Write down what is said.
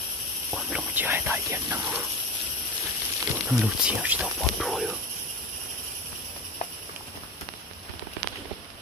Quan lòng chỉ hai tại tiền năng. Lũ năng lũ gì ở đó bỏ đuôi.